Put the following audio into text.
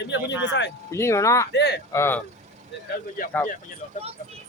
เมียผู้หญิงผู้ชาย ผู้หญิงแล้วเนาะ เด้ เออ เดี๋ยวไปเยี่ยม ครับ เมียไปเยี่ยมหรอกครับ